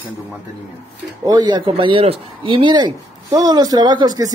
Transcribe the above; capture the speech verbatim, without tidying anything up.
Haciendo un mantenimiento. Oigan, compañeros, y miren, todos los trabajos que se